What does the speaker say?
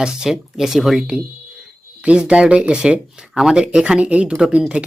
আসছে AC ভোল্টটি। Bridge ডায়োডে এসে আমাদের এখানে এই দুটো পিন থেকে।